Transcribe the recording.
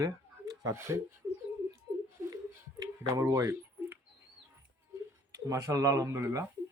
চাচ্ছে। এটা আমার ওয়াইফ। মাশাআল্লাহ, আলহামদুলিল্লাহ।